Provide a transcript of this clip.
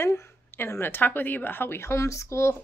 And I'm going to talk with you about how we homeschool.